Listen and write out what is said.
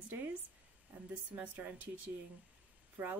Wednesdays, and this semester I'm teaching